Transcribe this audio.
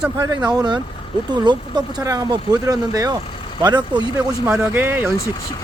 1800 나오는 5톤 롱덤프 차량 한번 보여드렸는데요. 마력도 250마력에 연식.